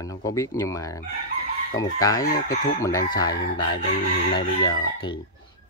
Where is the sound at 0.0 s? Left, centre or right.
Centre.